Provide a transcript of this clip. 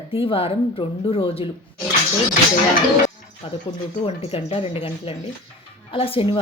ప్రతి వారం 2 రోజులు, అంటే బుధవారం 11 టు 1 గంట 2 గంటలండి. అలా శనివారం.